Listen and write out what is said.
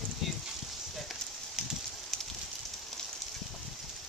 Heel. Stay.